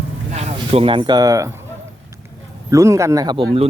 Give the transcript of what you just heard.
ช่วงนั้นก็ ลุ้นกันนะครับผมลุ้น